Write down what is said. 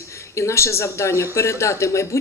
І наше завдання — передати майбутнім.